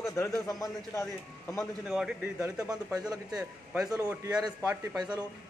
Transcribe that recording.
దళితులకు సంబంధించింది కాబట్టి ఈ దళిత బంధు ప్రజలకు ఇచ్చే పైసలు టీఆర్ఎస్ పార్టీ పైసలు.